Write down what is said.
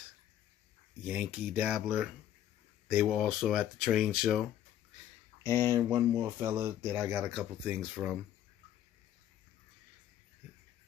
Yankee Dabbler. They were also at the train show. And one more fella that I got a couple things from.